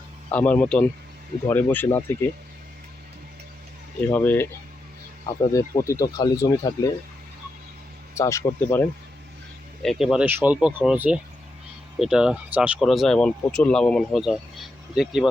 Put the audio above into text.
আমার মতন ঘরে বসে না থেকে এভাবে আপনাদের পতিত খালি জমি থাকলে চাষ করতে পারেন। একেবারে স্বল্প খরচে এটা চাষ করা যায় এবং প্রচুর লাভবান হওয়া যায়। দেখতে।